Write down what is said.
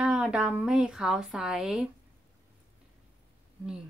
น้าดำไม่ขาวใส นี่